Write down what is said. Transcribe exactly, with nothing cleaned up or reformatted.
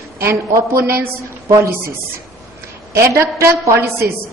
And opponens pollicis. Adductor pollicis.